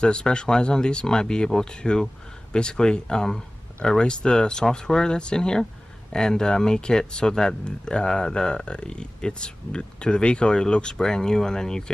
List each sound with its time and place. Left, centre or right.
0.0 s speech: left